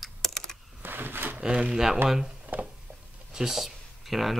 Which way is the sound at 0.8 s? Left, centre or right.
Right.